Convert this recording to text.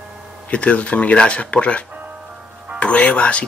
Yo te doy también gracias por las pruebas y